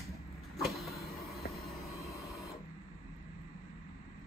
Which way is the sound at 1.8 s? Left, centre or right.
Centre.